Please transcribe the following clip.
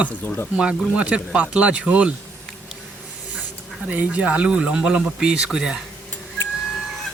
মাগুর মাছের পাতলা ঝোল, আর এই যে আলু লম্বা লম্বা পিস করে।